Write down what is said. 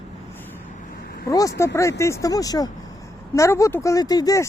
Просто пройтись, тому що на роботу, коли ти йдеш,